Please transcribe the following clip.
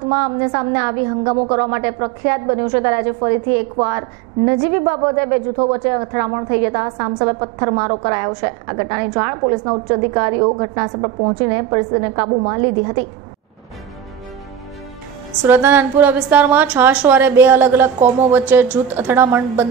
આમને સામને આવી હંગામો કરવા માટે પ્રખ્યાત બન્યું છે, ત્યારે આજે ફરીથી એકવાર નજીવી બાબતે બે જૂથો વચ્ચે અથડામણ થઈ જતા સામસામે પથ્થરમારો કરાયો છે. આ ઘટનાની જાણ પોલીસના ઉચ્ચ અધિકારીઓ ઘટનાસ્થળ પર પહોંચીને પરિસ્થિતિને કાબૂમાં લીધી હતી. સુરતના નાનપુરા વિસ્તારમાં છાશવારે બે અલગ અલગ કોમો વચ્ચે જૂથ અથડામણ.